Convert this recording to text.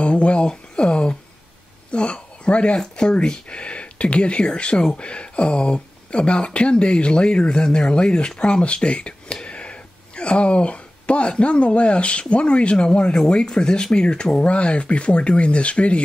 Right at 30 to get here. So about 10 days later than their latest promise date. But nonetheless, one reason I wanted to wait for this meter to arrive before doing this video.